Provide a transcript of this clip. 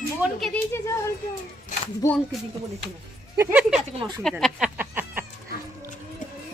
বোনকে দিয়েছে জল। বোনকে দিতে বলেছিলাম, ঠিক আছে, কোনো অসুবিধা নেই।